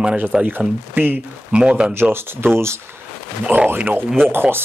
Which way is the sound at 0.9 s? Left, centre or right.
Right.